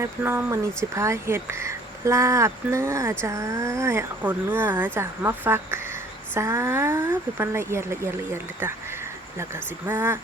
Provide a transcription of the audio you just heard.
พี่น้อง มื้อนี้สิพาเฮ็ดลาบเนื้อจ้า เอาเนื้อจ้ะมาฟัก สับให้มันละเอียดละเอียดละเอียดเลยจ้ะ แล้วก็สิมา